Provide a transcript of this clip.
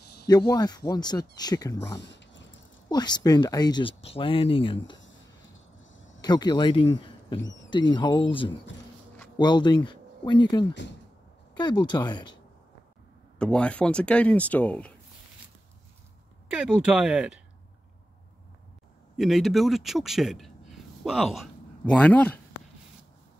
Your wife wants a chicken run. Why spend ages planning and calculating and digging holes and welding when you can cable tie it? The wife wants a gate installed. Cable tie it. You need to build a chook shed. Well, why not?